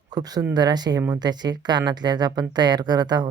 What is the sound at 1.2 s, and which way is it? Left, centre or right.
Speech, centre.